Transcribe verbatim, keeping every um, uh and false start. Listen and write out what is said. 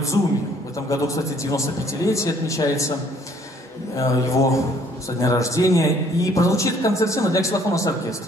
Дзуми. В этом году, кстати, девяносто пятилетие отмечается его со дня рождения. И прозвучит концертина для ксилофона с оркестром.